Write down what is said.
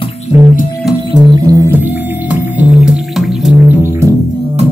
(no speech)